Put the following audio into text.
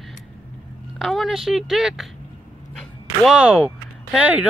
I want to see dick. Whoa! Hey,